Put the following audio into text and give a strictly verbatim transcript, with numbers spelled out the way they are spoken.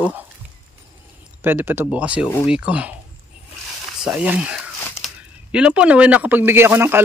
Oh. Pwede pa ito bukas iuwi ko. Sayang. Yun lang po, naway nakapagbigay ako ng